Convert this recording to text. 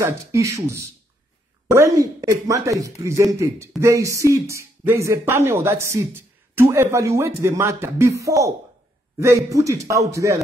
At issues. When a matter is presented, they sit, there is a panel that sit to evaluate the matter before they put it out there.